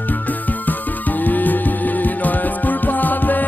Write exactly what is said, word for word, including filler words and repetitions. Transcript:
Y no es culpa de